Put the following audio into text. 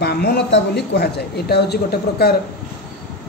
ବାମନତା ବୋଲି କୁହାଯାଏ। ଏଇଟା ହେଉଛି ଗୋଟେ ପ୍ରକାର।